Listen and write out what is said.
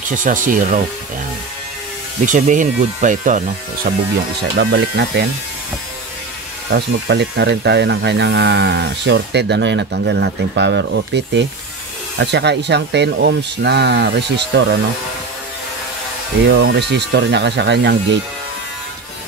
Siya sa 0. Ayan. Ibig sabihin good pa ito, no? Sabog yung isa. Babalik natin. Tapos magpalit na rin tayo ng kanyang shorted, ano, yung natanggal natin power OPT. At saka isang 10 ohms na resistor, ano. Yung resistor niya kasi kanyang gate.